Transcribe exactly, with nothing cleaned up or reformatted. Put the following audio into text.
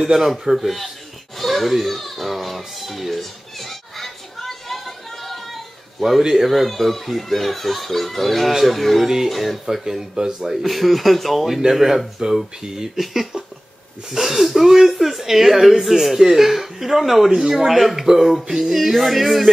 Did that on purpose. Woody. Oh, see ya. Why would he ever have Bo Peep there in the first place? Why would he just have Woody and fucking Buzz Lightyear? That's all. You'd never have Bo Peep. Who is this Andy Yeah, who's this kid? You don't know what he's like. You wouldn't have Bo Peep. You wouldn't.